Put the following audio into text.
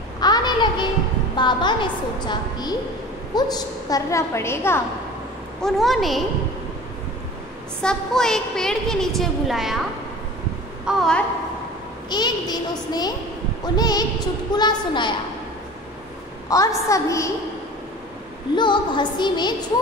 आने लगे। बाबा ने सोचा कि कुछ करना पड़ेगा। उन्होंने सबको एक पेड़ के नीचे बुलाया और एक दिन उसने उन्हें एक चुटकुला सुनाया और सभी लोग हंसी में झूम।